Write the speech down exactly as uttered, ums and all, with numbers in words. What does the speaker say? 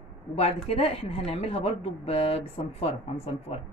وبعد كده إحنا هنعملها برضو بصنفره، هنصنفرها.